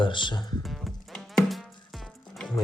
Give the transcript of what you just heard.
Перше. Ми